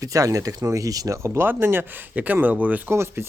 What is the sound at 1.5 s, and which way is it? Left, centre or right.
Speech, right.